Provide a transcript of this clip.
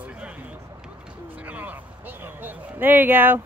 There you go.